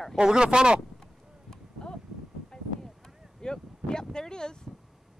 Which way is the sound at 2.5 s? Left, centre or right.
Centre.